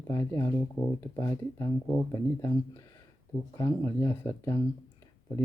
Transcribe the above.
udapādi āloko udapādi. Taṃ kho panidaṃ dukkhaṃ ariyasaccaṃ